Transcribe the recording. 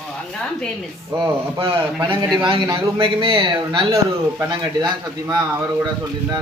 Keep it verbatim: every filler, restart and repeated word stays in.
அங்கதான் ஃபேமஸ். ஓ, அப்போ பனங்கட்டி வாங்கினாங்க. உண்மைக்குமே ஒரு நல்ல ஒரு பனங்கட்டி தான். சத்தியமா அவர் கூட சொல்லியிருந்தார்.